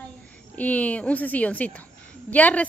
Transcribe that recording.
Y un silloncito. Ya.